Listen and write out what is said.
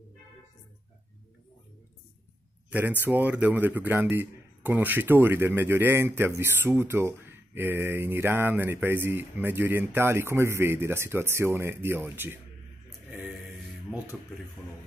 Terence Ward è uno dei più grandi conoscitori del Medio Oriente, ha vissuto in Iran, nei paesi medio orientali. Come vede la situazione di oggi? È molto pericolosa.